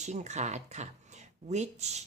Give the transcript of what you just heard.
Card ค่ะ Wish.